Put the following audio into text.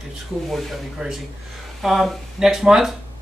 The school board's got me crazy. Next month,